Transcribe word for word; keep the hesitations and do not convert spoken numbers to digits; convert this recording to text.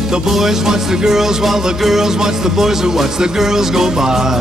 The boys watch the girls while the girls watch the boys who watch the girls go by.